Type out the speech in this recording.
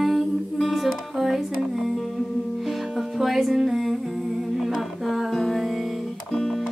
Of poisoning my blood.